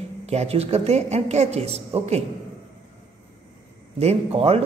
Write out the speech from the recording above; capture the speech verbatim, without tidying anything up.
Catch use करते हैं and catches. Okay, then called.